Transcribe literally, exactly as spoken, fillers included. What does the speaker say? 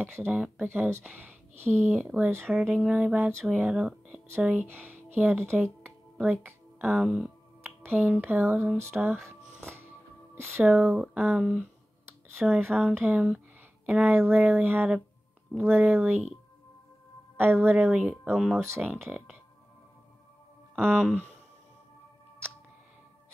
Accident because he was hurting really bad, so he had to, so he, he had to take like um pain pills and stuff. So um so I found him, and I literally had a literally I literally almost fainted. Um.